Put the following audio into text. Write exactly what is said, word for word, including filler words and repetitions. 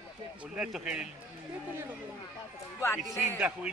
Ho letto che il, Guardi, il sindaco.